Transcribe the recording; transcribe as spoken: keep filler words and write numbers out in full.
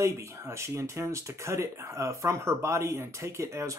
Baby. Uh, she intends to cut it uh, from her body and take it as